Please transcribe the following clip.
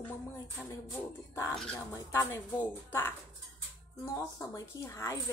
Mamãe, tá nervoso? Tá, minha mãe, tá nervoso? Tá. Nossa, mãe, que raiva.